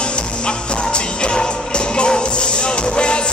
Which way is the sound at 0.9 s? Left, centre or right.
Left.